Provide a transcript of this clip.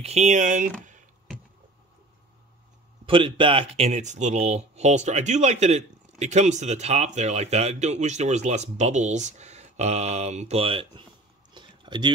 Can put it back in its little holster. I do like that it comes to the top there like that. I don't wish there was less bubbles, but I do.